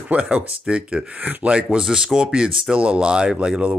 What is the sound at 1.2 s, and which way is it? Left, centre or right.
Speech, right.